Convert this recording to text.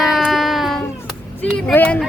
Uwian.